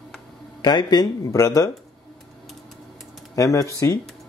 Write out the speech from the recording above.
Type in Brother MFC.